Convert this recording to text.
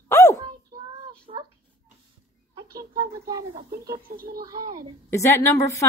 Oh! Oh my gosh, look. I can't tell what that is. I think it's his little head. Is that number 5?